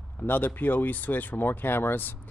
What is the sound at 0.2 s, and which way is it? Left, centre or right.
Speech, left.